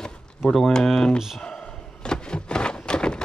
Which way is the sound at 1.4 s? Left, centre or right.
Centre.